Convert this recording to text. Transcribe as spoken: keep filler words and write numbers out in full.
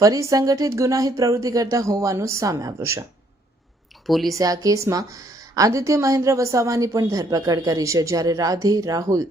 ફરી સંગઠિત ગુનાહિત પ્રવૃત્તિ કરતા હોવાનું સામે આવ્યું છે. પોલીસે આ કેસમાં આદિત્ય મહેન્દ્ર વસાવાની પણ ધરપકડ કરી છે, જ્યારે રાધે, રાહુલ.